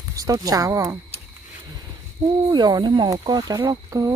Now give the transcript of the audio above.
Tao cháo à. Ui dồi, nó mò co chả lóc cơ.